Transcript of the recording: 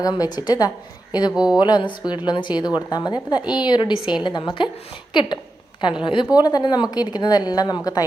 വെച്ചിട്ട് ഇതാ ഇതുപോലെ ഒന്ന് സ്പീഡിലൊന്ന് ചെയ്ത് കൊടുത്താൽ മതി. അപ്പോൾ ഈ ഒരു ഡിസൈനിൽ നമുക്ക് കിട്ടും. കണ്ടല്ലോ, ഇതുപോലെ തന്നെ നമുക്ക് ഇരിക്കുന്നതെല്ലാം നമുക്ക്.